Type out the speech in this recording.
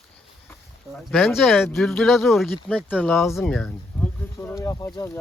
Bence Düldül'e doğru gitmek de lazım yani. Bir turu yapacağız.